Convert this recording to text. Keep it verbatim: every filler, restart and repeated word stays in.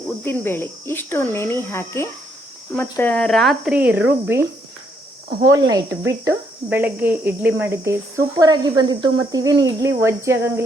ಉದ್ದಿನಬೇಳೆ ಇಷ್ಟು ನೆನೆ ಹಾಕಿ ಮತ್ತು ರಾತ್ರಿ ರುಬ್ಬಿ ಹೋಲ್ ನೈಟ್ ಬಿಟ್ಟು ಬೆಳಗ್ಗೆ ಇಡ್ಲಿ ಮಾಡಿದ್ದೆ. ಸೂಪರಾಗಿ ಬಂದಿತ್ತು. ಮತ್ತು ಇವೇನು ಇಡ್ಲಿ ವಜ್ಜೆ ಆಗಂಗಿಲ್ಲ.